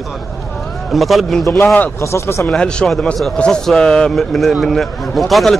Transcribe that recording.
المطالب من ضمنها القصاص مثلا من أهالي الشهداء، مثلا قصاص من قتله.